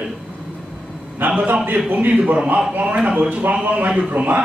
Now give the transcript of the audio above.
நம்ம தான் அப்படியே பொங்கிட்டு போறோமா? போனோடனே நம்ம வச்சு வாங்குவாங்க வாங்கி விட்டுருவோமா?